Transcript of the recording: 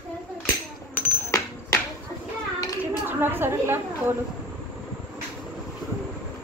చూపించండి ఒకసారి ఇట్లా కోలు.